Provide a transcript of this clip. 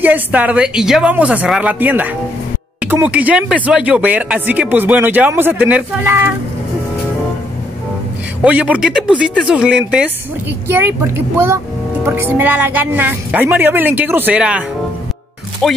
Ya es tarde y ya vamos a cerrar la tienda. Y como que ya empezó a llover, así que pues bueno, ya vamos a tener... Sola. Oye, ¿por qué te pusiste esos lentes? Porque quiero y porque puedo y porque se me da la gana. Ay, María Belén, qué grosera. Oye,